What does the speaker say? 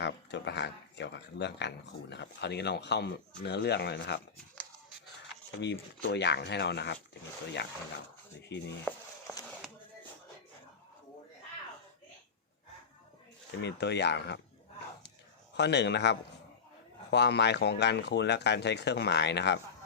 ครับจบปัญหาเกี่ยวกับเรื่องการคูณนะครับ คราวนี้เราเข้าเนื้อเรื่องเลยนะครับ จะมีตัวอย่างให้เรานะครับ จะมีตัวอย่างให้เราในที่นี้ จะมีตัวอย่างครับ ข้อหนึ่งนะครับ ความหมายของการคูณและการใช้เครื่องหมายนะครับ